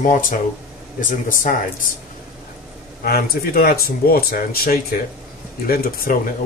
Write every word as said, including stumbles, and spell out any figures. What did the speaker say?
Tomato is in the sides, and if you don't add some water and shake it, you'll end up throwing it away.